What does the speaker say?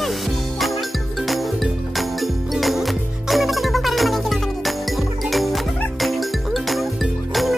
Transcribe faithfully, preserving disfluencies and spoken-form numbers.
Ay, mga pasalubong, parang namalengke lang kami dito. Ayan.